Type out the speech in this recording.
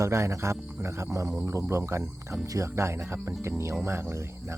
ได้นะครับ มาหมุนรวมๆกันทำเชือกได้นะครับ มันจะเหนียวมากเลยนะ